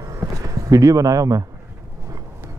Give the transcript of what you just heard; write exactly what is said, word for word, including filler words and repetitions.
Video बनाया हूँ मैं।